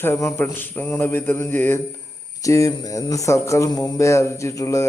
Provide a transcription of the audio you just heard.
ക്ഷേമ പെൻഷനുകൾ വിതരണം ചെയ്യും എന്ന് സർക്കാർ മുമ്പേ അറിയിച്ചിട്ടുള്ള.